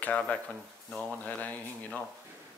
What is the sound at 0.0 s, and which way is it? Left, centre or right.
Speech, centre.